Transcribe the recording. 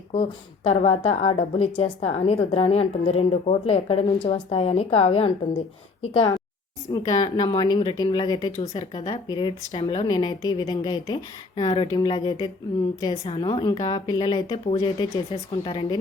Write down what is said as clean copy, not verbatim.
తర్వాత ఆ డబ్బులు ఇచ్చేస్తా అని రుద్రాణి అంటుంది. 2 కోట్లు ఎక్కడి నుంచి వస్తాయని కావ్య అంటుంది. ఇంకా నా morning routine vlog అయితే చూసారు కదా. పీరియడ్స్ టైంలో నేనైతే ఈ విధంగా అయితే రొటీన్ వ్లాగ్ అయితే చేశాను. ఇంకా పిల్లలు అయితే పూజ అయితే చేసేసుకుంటారండి.